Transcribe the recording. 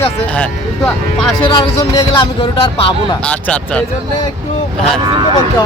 আছে, কিন্তু পাশের আরেকজন নিয়ে গেলে আমি গরুটা আর পাবো না। আচ্ছা আচ্ছা। এই জন্য একটু বলতে হবে।